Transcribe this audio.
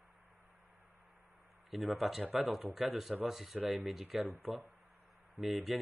Il ne m'appartient pas dans ton cas de savoir si cela est médical ou pas, mais bien.